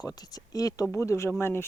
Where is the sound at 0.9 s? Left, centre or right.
Left.